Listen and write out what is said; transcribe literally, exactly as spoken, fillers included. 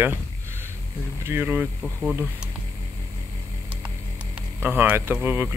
Вибрирует, походу. Ага, это вы выключили.